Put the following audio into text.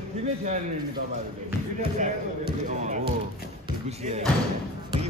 टिमै छैन नि तपाईँहरूले। हो।